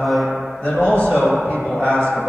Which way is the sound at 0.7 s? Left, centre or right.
Left.